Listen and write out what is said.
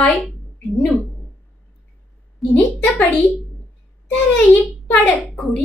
பின்னும் நினைத்தபடி தரையிப்படக்கூடிய.